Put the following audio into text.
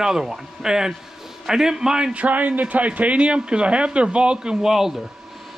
Another one. And I didn't mind trying the titanium because I have their Vulcan welder.